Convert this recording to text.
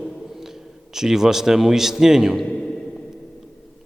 czyli własnemu istnieniu.